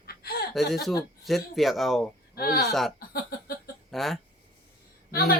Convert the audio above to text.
ใช้ทิชชู่เช็ดเปียกเอาโอ้ยสัตว์ นะ เอามัน